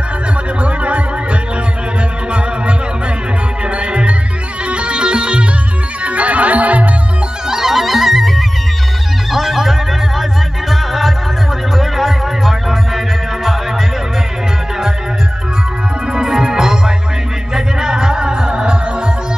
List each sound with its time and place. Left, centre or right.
0.6 s music: right
3.6 s music: right
6.0 s music: right
7.4 s music: centre
16.1 s music: centre